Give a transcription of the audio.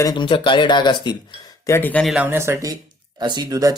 तुमच्या काळे डाग असतील त्या ठिकाणी लावण्यासाठी अशी दुधाची.